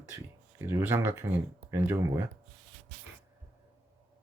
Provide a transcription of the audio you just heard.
루트 2. 그래서 요 삼각형의 면적은 뭐야?